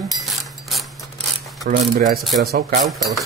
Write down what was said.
O problema de embreagem, isso aqui era só o cabo que estava.